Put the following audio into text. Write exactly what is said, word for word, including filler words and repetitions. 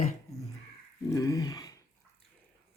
ഉം.